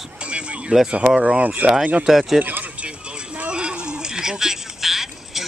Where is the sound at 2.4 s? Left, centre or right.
Right.